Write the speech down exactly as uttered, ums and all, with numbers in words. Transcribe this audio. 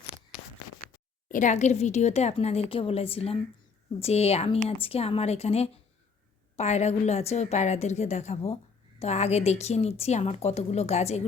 এর আগের ভিডিওতে আপনাদেরকে বলেছিলাম যে আমি আজকে আমার এখানে পায়রাগুলো আছে, ওই পায়রাদেরকে দেখাবো। তো আগে দেখিয়ে নিচ্ছি আমার কতগুলো গাছ। এগুলো।